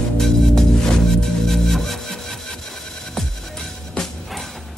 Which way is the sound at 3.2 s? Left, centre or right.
Centre.